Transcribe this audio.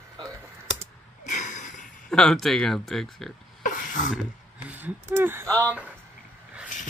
Okay. I'm taking a picture.